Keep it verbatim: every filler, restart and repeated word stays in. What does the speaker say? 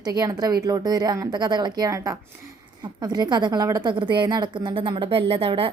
ഒറ്റയ്ക്കാണ് അത്ര വീട്ടിലോട്ട് വരിക, അങ്ങനത്തെ കഥകളൊക്കെയാണ് കേട്ടോ. അവരുടെ കഥകൾ അവിടെ തകൃതിയായി നടക്കുന്നുണ്ട്. നമ്മുടെ ബെല്ലത് അവിടെ.